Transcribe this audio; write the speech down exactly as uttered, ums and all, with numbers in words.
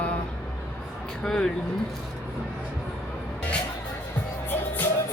Köln.